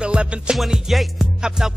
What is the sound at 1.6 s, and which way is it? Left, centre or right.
Music, centre.